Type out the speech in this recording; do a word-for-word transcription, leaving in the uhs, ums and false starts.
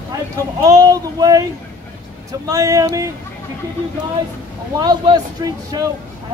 I've come all the way to Miami to give you guys a Wild West Street Show.